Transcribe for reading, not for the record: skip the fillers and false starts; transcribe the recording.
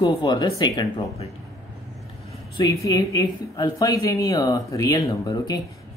Go for the second property. So if alpha is any real number, okay,